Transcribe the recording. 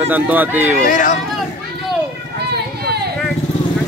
Están todos activos.